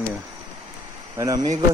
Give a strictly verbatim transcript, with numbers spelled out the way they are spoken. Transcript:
Bueno, amigos.